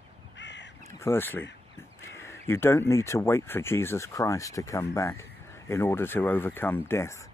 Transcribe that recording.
Firstly, you don't need to wait for Jesus Christ to come back in order to overcome death.